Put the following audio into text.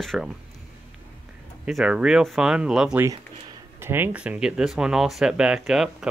From. These are real fun, lovely tanks, and get this one all set back up.